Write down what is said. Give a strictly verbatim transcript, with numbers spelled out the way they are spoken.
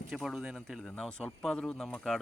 ಇಚ್ಛೆ ಪಡುವುದೇನಂತ ಹೇಳಿದರೆ, ನಾವು ಸ್ವಲ್ಪ ಆದರೂ ನಮ್ಮ ಕಾಡು.